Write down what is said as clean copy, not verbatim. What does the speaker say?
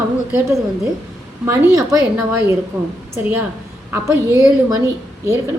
அவங்க கேட்டது வந்து மணி அப்போ என்னவா இருக்கும்? சரியா? அப்போ 7 மணி. ஏற்கனவே.